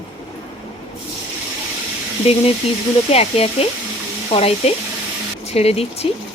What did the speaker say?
বেগুনের পিসগুলোকে একে একে কড়াইতে ছেড়ে দিচ্ছি।